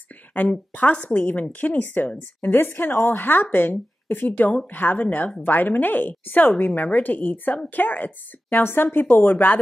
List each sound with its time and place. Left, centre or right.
0.3 s a woman's voice: left